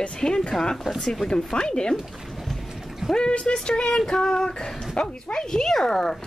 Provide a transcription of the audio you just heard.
Is Hancock. Let's see if we can find him. Where's Mr. Hancock? Oh, he's right here.